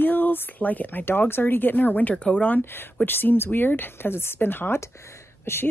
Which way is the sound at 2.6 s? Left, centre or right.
Left.